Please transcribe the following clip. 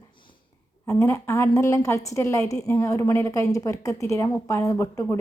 അങ്ങനെ ആടുന്നെല്ലാം കളിച്ചിട്ടെല്ലാം ആയിട്ട് ഞങ്ങൾ 1 മണിയെല്ലാം കഴിഞ്ഞിട്ട് പൊരക്കെത്തിയിട്ട് ഉപ്പാനെ ബൊട്ടും കൂടി.